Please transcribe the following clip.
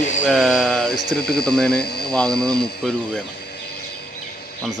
ഇസ്തിരിട്ട് കിട്ടുന്നതിന് വാങ്ങുന്നത് 30 രൂപയാണ്. മനസ്സിലായോ?